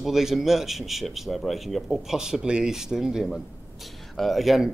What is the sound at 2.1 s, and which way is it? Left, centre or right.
Speech, centre.